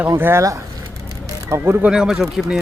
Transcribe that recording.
ของแท้แล้ว ขอบคุณทุกคนที่เข้ามาชมคลิปนี้